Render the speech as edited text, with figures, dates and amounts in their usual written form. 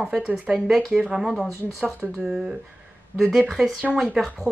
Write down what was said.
En fait, Steinbeck est vraiment dans une sorte de dépression hyper